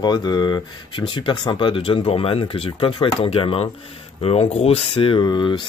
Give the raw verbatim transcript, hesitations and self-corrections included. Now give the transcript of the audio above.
Euh, film super sympa de John Boorman que j'ai vu plein de fois étant gamin. Euh, en gros, c'est euh,